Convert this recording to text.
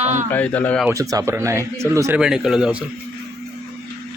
पण काय त्याला काय औषध सापडलं नाही. चल, दुसऱ्या मेडिकलला जाऊ, चल.